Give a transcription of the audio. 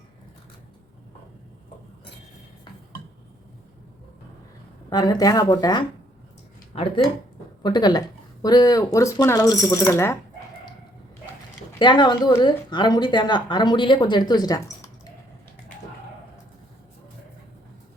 பாருங்கள், தேங்காய் போட்டேன். அடுத்து பொட்டுக்கடலை ஒரு ஸ்பூன் அளவு இருக்குது பொட்டுக்கடலை. தேங்காய் வந்து ஒரு அரை முடி தேங்காய், அரை முடியிலே கொஞ்சம் எடுத்து வச்சுட்டேன்.